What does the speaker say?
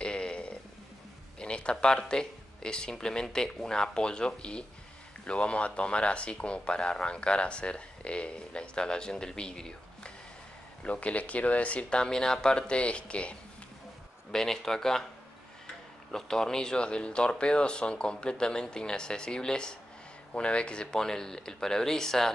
En esta parte es simplemente un apoyo y lo vamos a tomar así como para arrancar a hacer la instalación del vidrio. Lo que les quiero decir también aparte es que, ven esto acá, los tornillos del torpedo son completamente inaccesibles una vez que se pone el parabrisas.